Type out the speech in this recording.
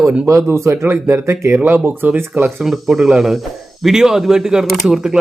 9 ദിവസമായിട്ടുള്ള ഇന്നലത്തെ Kerala box office collection റിപ്പോർട്ടുകളാണ്. Video ആദ്യമായിട്ട് കാണുന്ന സുഹൃത്തുക്കൾ.